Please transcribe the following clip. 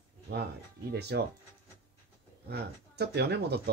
まあ、いいでしょう。うん。ちょっと米本と。